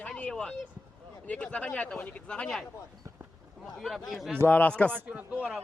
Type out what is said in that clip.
Гони его. Никит, загоняй того, Никит, загоняй. Юра ближе. Зараз Хорош, Юра, здорово.